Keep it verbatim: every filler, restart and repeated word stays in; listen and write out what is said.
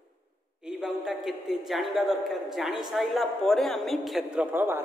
ଏଇ ବାହୁଟା କେତେ ଜାଣିବା ଦରକାର। ଜାଣି ସାରିଲା ପରେ ଆମେ କ୍ଷେତ୍ରଫଳ ବାହାର।